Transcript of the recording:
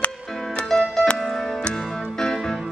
(no speech)